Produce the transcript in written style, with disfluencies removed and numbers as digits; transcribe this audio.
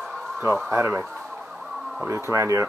Go, ahead of me. I'll be the command unit.